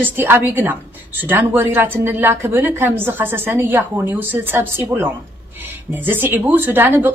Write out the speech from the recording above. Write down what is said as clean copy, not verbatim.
መንግስቲ ኣብይ ግና ሱዳን ወሪራትንላ ክብል ከም ዝኸሰሰን ያሁ ኒውስ ጸብጺቡሎም። ነዚ ስዒቡ ሱዳን።